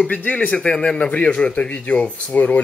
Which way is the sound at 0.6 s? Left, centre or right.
Left.